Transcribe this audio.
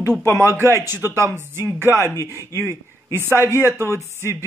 Буду помогать что-то там с деньгами и советовать себе.